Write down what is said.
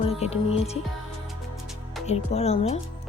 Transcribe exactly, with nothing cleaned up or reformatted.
করে কেটে নিয়েছি। এরপর আমরা।